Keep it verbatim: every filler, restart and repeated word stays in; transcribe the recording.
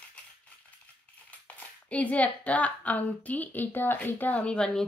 এই যে একটা আংটি, এইটা এইটা আমি বানিয়েছি।